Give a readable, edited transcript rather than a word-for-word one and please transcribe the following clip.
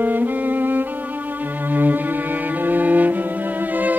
(no speech)